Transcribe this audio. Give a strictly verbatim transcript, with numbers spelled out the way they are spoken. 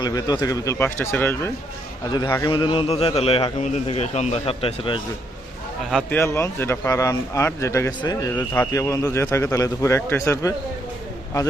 তাহলে বেতুয়া থেকে বিকেল পাঁচটায় ছেড়ে আসবে। আর যদি হাকিমুদ্দিন পর্যন্ত যায় তাহলে হাকিমুদ্দিন থেকে সন্ধ্যা সাতটায় ছেড়ে আসবে। আর হাতিয়ার লঞ্চ যেটা ফারান আট যেটা গেছে, যদি হাতিয়া পর্যন্ত যেয়ে থাকে তাহলে দুপুর একটায় ছাড়বে। আর।